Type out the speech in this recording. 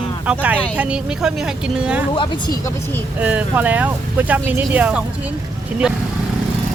เอาไก่แค่นี้ไม่ค่อยมีใครกินเนื้อ รู้เอาไปฉีกเอาไปฉีก เออพอแล้วก๋วยจั๊บมีนิดเดียว สองชิ้น ชิ้นเดียว